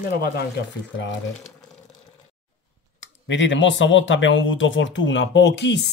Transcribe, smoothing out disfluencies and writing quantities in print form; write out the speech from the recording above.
Me lo vado anche a filtrare. Vedete, mo stavolta abbiamo avuto fortuna, pochissimo.